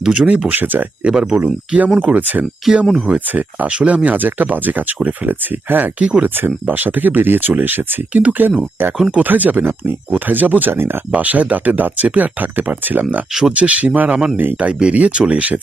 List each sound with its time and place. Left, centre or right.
0.0 s speech: centre
0.3 s speech: right
1.0 s speech: centre
1.5 s speech: right
2.6 s speech: centre
3.1 s speech: right
3.7 s speech: right
8.1 s speech: right
8.4 s speech: right
9.6 s speech: right
10.1 s speech: right
11.1 s speech: right
13.4 s speech: right